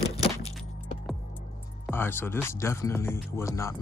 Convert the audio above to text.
All right, so this definitely was not